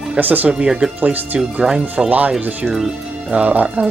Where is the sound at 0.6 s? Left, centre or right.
Centre.